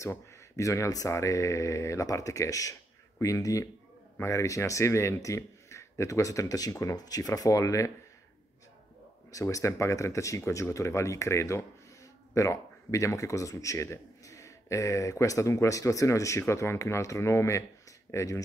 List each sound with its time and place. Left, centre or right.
0.0 s speech: left
7.0 s speech: left
9.3 s speech: left